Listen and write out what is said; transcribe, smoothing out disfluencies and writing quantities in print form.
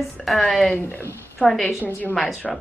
And foundations you might struggle.